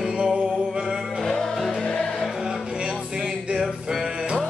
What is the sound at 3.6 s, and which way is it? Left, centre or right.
Music, centre.